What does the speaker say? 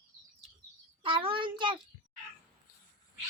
দারুণ।